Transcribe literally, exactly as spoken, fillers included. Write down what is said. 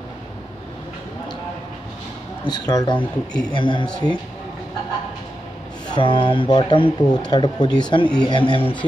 Scroll down to E M M C. From bottom to third position E M M C.